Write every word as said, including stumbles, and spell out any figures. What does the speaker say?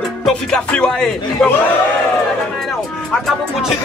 Então fica frio aí. Eu não acabo contigo.